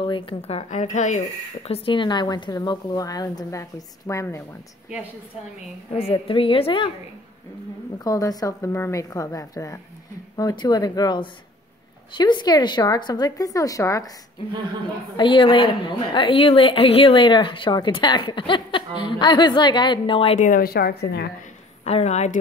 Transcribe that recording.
Concur. I tell you, Christine and I went to the Mokulua Islands and back. We swam there once. Yeah, she was telling me. What was it, 3 years ago? Mm-hmm. We called ourselves the Mermaid Club after that. Well, with two other girls. She was scared of sharks. I was like, there's no sharks. A year later, shark attack. Oh, no. I was like, I had no idea there were sharks in there. I don't know. I do.